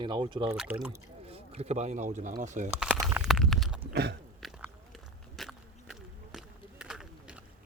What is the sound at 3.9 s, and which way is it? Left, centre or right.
Chewing, right.